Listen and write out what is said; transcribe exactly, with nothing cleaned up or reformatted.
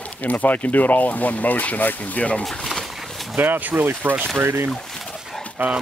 And if I can do it all in one motion, I can get them. That's really frustrating. Um,